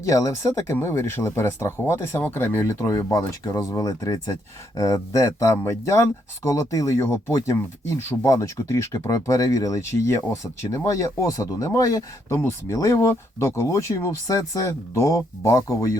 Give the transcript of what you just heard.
Але все-таки ми вирішили перестрахуватися. В окремі літрові баночки розвели 30 Д та медян, сколотили його потім в іншу баночку, трішки перевірили, чи є осад, чи немає. Осаду немає, тому сміливо доколочуємо все це до бакової.